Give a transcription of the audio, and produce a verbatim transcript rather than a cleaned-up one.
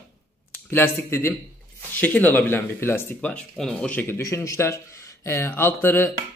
Plastik dediğim şekil alabilen bir plastik var. Onu o şekilde düşünmüşler. E, altları.